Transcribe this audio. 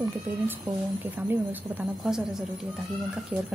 उनके पेरेंट्स को, उनके फैमिली मेम्बर्स को बताना बहुत ज़्यादा ज़रूरी है ताकि वो उनका केयर कर।